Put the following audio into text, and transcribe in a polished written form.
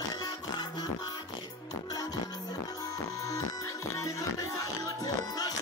Because it's a YouTube.